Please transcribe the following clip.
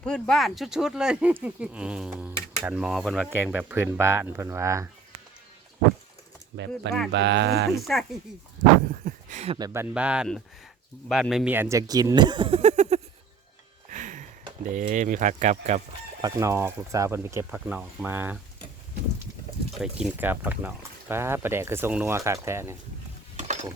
พื้นบ้านชุดๆเลย ท่านหมอเพิ่นว่าแกงแบบพื้นบ้านเพิ่นว่า แบบบ้าน ใส่ ๆ แบบบ้านๆ บ้านไม่มีอันจะกิน เด้ มีผักกับกับผักหนอก ลูกสาวเพิ่นไปเก็บผักหนอกมา ไปกินกับผักหนอก ป้า ปลาแดกคือทรงนัวคักแท้นี่ โอ้